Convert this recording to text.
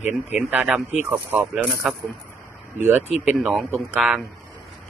เห็นตาดำที่ขอบๆแล้วนะครับผม เหลือที่เป็นหนองตรงกลาง